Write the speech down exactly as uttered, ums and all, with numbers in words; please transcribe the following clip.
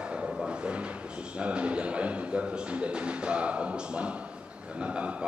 Kabar Banten khususnya dan media yang lain juga terus menjadi mitra Ombudsman, karena tanpa